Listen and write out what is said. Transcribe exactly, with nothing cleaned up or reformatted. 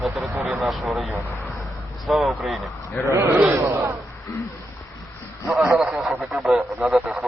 На території нашого району. Слава Україні! Ну, а зараз я ще хотів би надати слово.